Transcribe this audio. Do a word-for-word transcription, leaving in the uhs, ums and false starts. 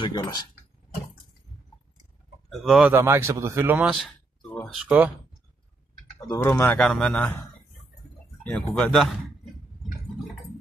Κιόλας. Εδώ τα μάξι από το φίλο μας, το Βασικό. Θα το βρούμε να κάνουμε ένα, μια κουβέντα.